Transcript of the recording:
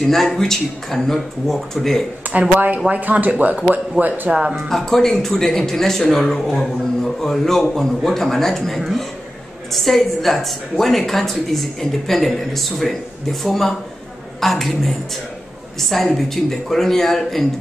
Which cannot work today. And why can't it work? According to the international law on water management, it says that when a country is independent and sovereign, the former agreement signed between the colonial and